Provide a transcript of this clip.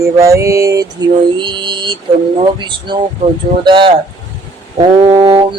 দেবায় ধীমহি তন্ন বিষ্ণু প্রচোদয়াৎ। ওম।